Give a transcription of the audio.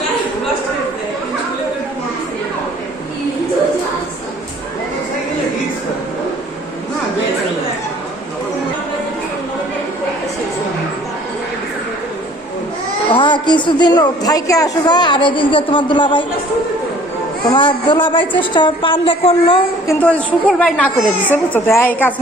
হ্যাঁ, কিছুদিন থাইকে আসবা। আর এদিক দিয়ে তোমার দুলাভাই চেষ্টা পারলে করলো, কিন্তু ওই সুফল ভাই না করে দিছে, বুঝছো তো? এই কাজ।